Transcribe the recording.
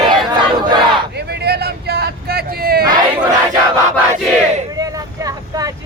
Remedial आमच्या हक्काचे. Remedial आमच्या हक्काची.